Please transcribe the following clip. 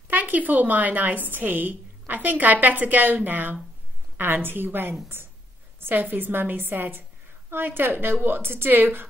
Thank you for my nice tea. I think I'd better go now. And he went. Sophie's mummy said, I don't know what to do.